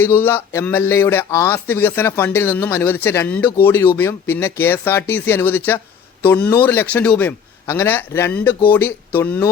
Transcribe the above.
ഉബൈദുള്ള MLAയുടെ ആസ്തി വികസന ഫണ്ടിൽ നിന്നും അനുവദിച്ച 2 കോടി രൂപയും പിന്നെ KSRTC അനുവദിച്ച 90 ലക്ഷം രൂപയും, അങ്ങനെ 2 കോടി 90